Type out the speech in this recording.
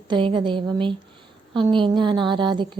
ത്രിയേക ദൈവമേ, അങ്ങേ ഞാൻ ആരാധിക്കുന്നു.